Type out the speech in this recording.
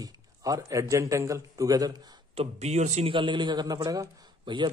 are adjacent angle together. तो B और सी निकालने के लिए क्या करना पड़ेगा भैया?